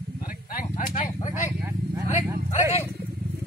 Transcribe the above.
Tarik, teng, tarik, teng, tarik, teng. Tarik, tarik, teng.